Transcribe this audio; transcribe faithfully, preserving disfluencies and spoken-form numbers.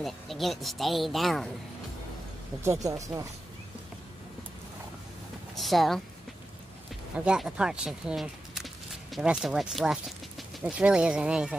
It to get it to stay down. Ridiculousness. So, I've got the parts in here. The rest of what's left, which really isn't anything.